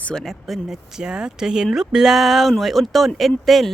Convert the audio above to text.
สวนแอปเปิลนะจ๊ะ เธอเห็นหรือเปล่าหน่วยอ้นต้นเอ็นเต้น